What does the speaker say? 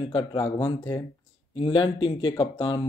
वेंकटराघवन थे। England team के कप्तान।